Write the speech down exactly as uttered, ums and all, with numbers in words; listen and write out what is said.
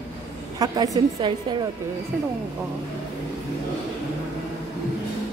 닭가슴살 샐러드 새로운 거.